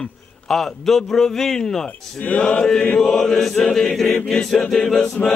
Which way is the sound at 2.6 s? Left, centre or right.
Centre.